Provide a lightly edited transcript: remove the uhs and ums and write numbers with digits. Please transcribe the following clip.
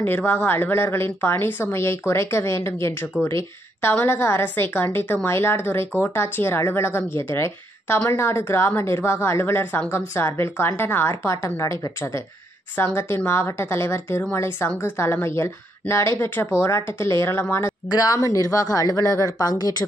நிர்வாக அலுவலர்களின் பணி சுமையை குறைக்க வேண்டும் என்று கூறி தமிழக அரசை கண்டித்து மயிலாடுதுறை கோட்டாட்சியர் அலுவலகம் எதிரே தமிழ்நாடு கிராம நிர்வாக அலுவலர் சங்கம் சார்பில் கண்டன ஆர்ப்பாட்டம் நடைபெற்றது. சங்கத்தின் மாவட்ட தலைவர் திருமலை சங்கு தலைமையில் நடைபெற்ற போராட்டத்தில் ஏராளமான கிராம நிர்வாக அலுவலர்கள் பங்கேற்று.